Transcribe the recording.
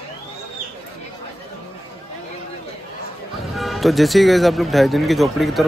तो जैसे ही गाइस आप लोग 2.5 दिन की झोपड़ी की तरफ।